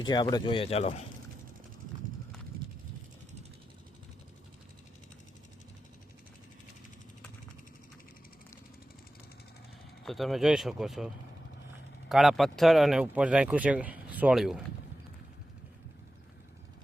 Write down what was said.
છે આપણે જોઈએ, ચાલો. તો તમે જોઈ શકો છો, કાળા પથ્થર અને ઉપર રાખ્યું છે સોળિયું.